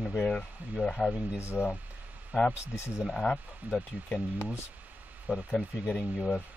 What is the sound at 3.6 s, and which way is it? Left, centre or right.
Speech, right.